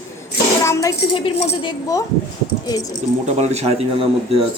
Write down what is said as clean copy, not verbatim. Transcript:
তারপর আমরা একটু হেভির মধ্যে দেখবো। এই যে মোটা বালাটি 3.5 আনার মধ্যে আছে।